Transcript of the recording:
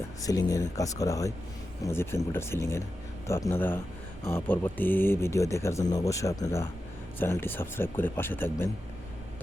সিলিংয়ের কাজ করা হয়, জিপসন বোর্ডের সিলিংয়ের। তো আপনারা পরবর্তী ভিডিও দেখার জন্য অবশ্যই আপনারা চ্যানেলটি সাবস্ক্রাইব করে পাশে থাকবেন।